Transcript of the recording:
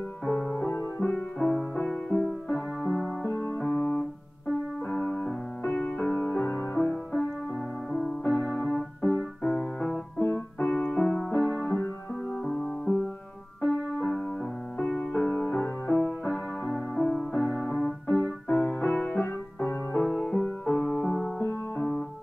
(no speech)